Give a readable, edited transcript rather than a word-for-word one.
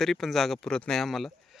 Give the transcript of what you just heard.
तरी पण जागा पुरत नाही आम्हाला.